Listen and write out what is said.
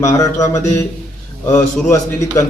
महाराष्ट्रामध्ये सुरू असलेली.